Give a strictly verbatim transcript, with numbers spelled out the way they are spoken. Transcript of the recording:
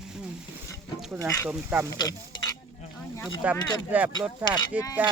อืม คุณน่ะส้มตำเพิ่น ส้มตำแซ่บๆรสชาติจี๊ดจ๊าด